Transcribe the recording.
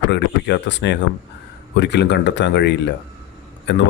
പ്രകടിപ്പിക്കാത്ത സ്നേഹം ഒരിക്കലും കണ്ടെത്താൻ കഴിയില്ല എന്ന്.